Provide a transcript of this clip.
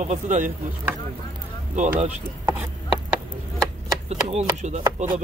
Kafası da yırtmış. Doğal açtı. Fıtık olmuş o da. O da.